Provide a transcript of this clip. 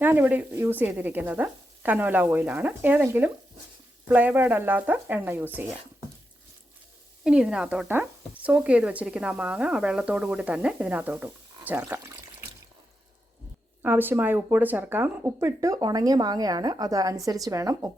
ഞാനിവിടെ യൂസ് ചെയ്തിരിക്കുന്നത് കനോല ഓയിലാണ്. ഏതെങ്കിലും ഫ്ലേവേർഡ് അല്ലാത്ത എണ്ണ യൂസ് ചെയ്യാം. ഇനി ഇതിനകത്തോട്ട് സോക്ക് ചെയ്ത് വെച്ചിരിക്കുന്ന ആ മാങ്ങ ആ വെള്ളത്തോടു കൂടി തന്നെ ഇതിനകത്തോട്ട് ചേർക്കാം. ആവശ്യമായ ഉപ്പൂടെ ചേർക്കാം. ഉപ്പിട്ട് ഉണങ്ങിയ മാങ്ങയാണ്, അത് അനുസരിച്ച് വേണം ഉപ്പ്.